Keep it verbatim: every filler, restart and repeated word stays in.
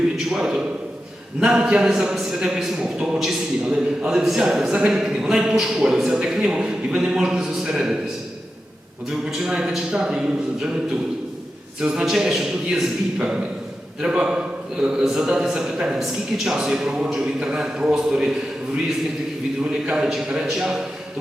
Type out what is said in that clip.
Відчуваєте, навіть я не за Святе Письмо, в тому числі, але, але взяти взагалі книгу, навіть по школі взяти книгу, і ви не можете зосередитися. От ви починаєте читати, і ви вже не тут. Це означає, що тут є збій певний. Треба е, задатися питанням, скільки часу я проводжу в інтернет-просторі, в різних таких відволікаючих речах.